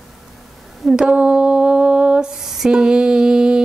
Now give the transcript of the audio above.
Do, si.